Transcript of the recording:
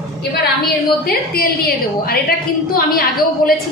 এবার আমি এর মধ্যে তেল দিয়ে দেবো। আর এটা কিন্তু আমি আগেও বলেছি।